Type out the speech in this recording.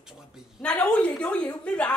Na deɛ woyɛ, me wura.